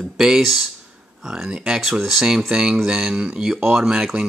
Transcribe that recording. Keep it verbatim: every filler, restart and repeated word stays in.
The base uh, and the x were the same thing, then you automatically